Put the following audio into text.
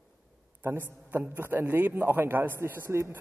Dann wird ein Leben, auch ein geistliches Leben,